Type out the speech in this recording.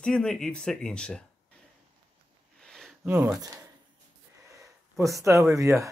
Стіни і все інше. Ну от. Поставив я.